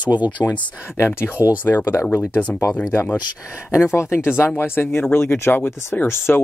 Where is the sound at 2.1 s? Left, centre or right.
Left.